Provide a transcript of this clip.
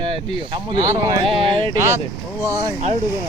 ঠিক আছে। আরো ঢুকো।